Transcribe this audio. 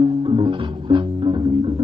(no speech)